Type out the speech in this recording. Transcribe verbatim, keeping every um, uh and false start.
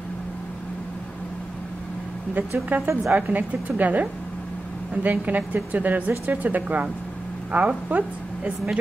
The two cathodes are connected together and then connected to the resistor to the ground. Output is measured.